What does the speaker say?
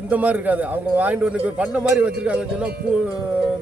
இந்த மாதிரி இருக்காது. அவங்க வாங்கிட்டு வந்து பண்ண மாதிரி வச்சிருக்காங்கன்னு சொன்னால்.